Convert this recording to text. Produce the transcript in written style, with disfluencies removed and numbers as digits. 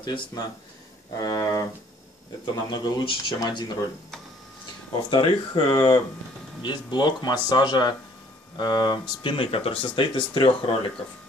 Соответственно, это намного лучше, чем один ролик. Во-вторых, есть блок массажа спины, который состоит из трех роликов.